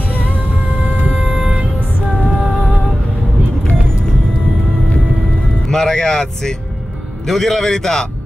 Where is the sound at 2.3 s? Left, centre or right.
Centre.